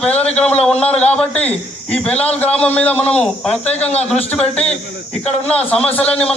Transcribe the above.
పేదరికంలో ఉన్నారు కాబట్టి ఈ బెలాల్ గ్రామం మీద మనము ప్రత్యేకంగా దృష్టి పెట్టి ఇక్కడ ఉన్న సమస్యలన్నీ.